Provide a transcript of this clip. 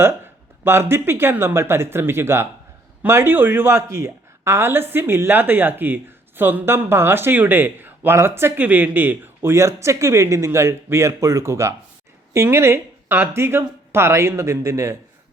വർദ്ധിപ്പിക്കാൻ നമ്മൾ പരിശ്രമിക്കുക. മടി ഒഴിവാക്കി, ആലസ്യം ഇല്ലാതെയാക്കി സ്വന്തം ഭാഷയുടെ വളർച്ചയ്ക്ക് വേണ്ടി, ഉയർച്ചയ്ക്ക് വേണ്ടി നിങ്ങൾ വിയർപ്പൊഴുക്കുക. ഇങ്ങനെ അധികം പറയുന്നതെന്തിന്?